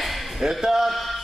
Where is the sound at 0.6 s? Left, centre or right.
Centre.